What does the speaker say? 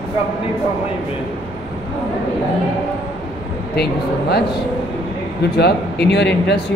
Company for my email. Thank you so much. Good job. In your interest, you